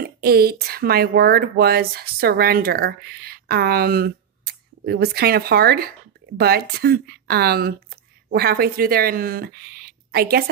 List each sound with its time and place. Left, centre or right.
0.0 s speech: right